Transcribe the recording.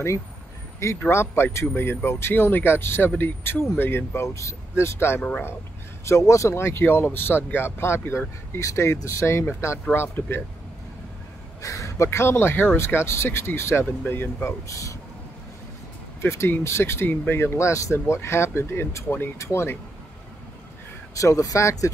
He dropped by 2 million votes. He only got 72 million votes this time around. So it wasn't like he all of a sudden got popular. He stayed the same, if not dropped a bit. But Kamala Harris got 67 million votes, 15, 16 million less than what happened in 2020. So the fact that